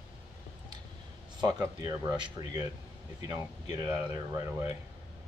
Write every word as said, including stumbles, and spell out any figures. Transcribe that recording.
Fuck up the airbrush pretty good if you don't get it out of there right away.